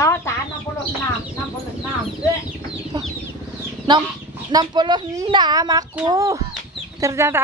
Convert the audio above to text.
Oh, 66, 66. 66 aku. Ternyata.